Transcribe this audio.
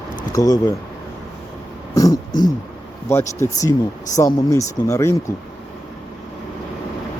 І коли ви бачите ціну саму низьку на ринку,